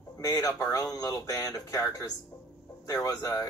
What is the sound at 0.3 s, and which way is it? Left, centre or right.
Speech, left.